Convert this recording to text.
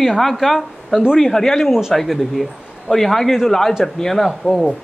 यहाँ का तंदूरी हरियाली मोमोज ट्राई कर देखिए। और यहाँ की जो लाल चटनी है ना, हो।